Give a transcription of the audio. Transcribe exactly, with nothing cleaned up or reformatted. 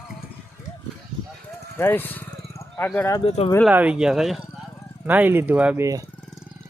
Guys, આગળ આ બે તો વહેલા આવી ગયા હતા, નાહી લીધું આ બે.